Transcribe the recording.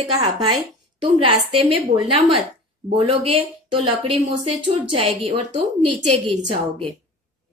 कहा, भाई तुम रास्ते में बोलना मत, बोलोगे तो लकड़ी मुंह से छूट जाएगी और तुम नीचे गिर जाओगे।